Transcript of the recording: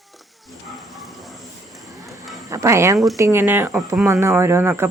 അപ്പോൾ അയാൻകുട്ടി ഇങ്ങനെ ഒപ്പം വന്ന് ഓരോന്നൊക്കെ.